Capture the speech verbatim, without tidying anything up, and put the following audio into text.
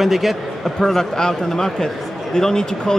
When they get a product out on the market, they don't need to call